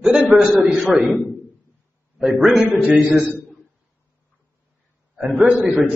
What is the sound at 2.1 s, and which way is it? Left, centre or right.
Speech, centre.